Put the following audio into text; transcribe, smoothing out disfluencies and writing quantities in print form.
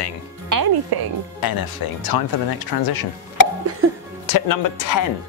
Anything. Anything. Time for the next transition. Tip number 10.